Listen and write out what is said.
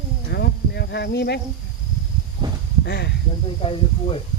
เอาแนวทางมีไหม เดินไปไกลเลยปุ้ย